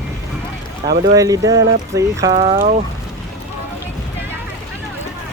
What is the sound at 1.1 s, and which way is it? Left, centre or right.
Speech, centre.